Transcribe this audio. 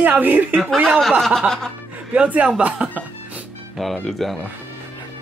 呀，屁屁，不要吧，不要这样吧。好了，就这样了。